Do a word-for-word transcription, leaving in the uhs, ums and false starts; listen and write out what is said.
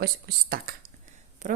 Ось ось так.